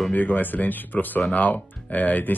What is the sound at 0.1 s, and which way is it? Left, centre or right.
Speech, left.